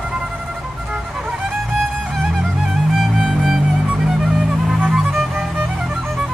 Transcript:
(no speech)